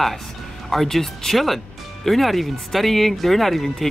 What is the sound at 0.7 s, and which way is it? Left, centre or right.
Speech, centre.